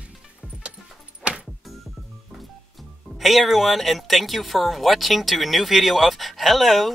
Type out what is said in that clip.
Hey everyone, and thank you for watching to a new video of Hello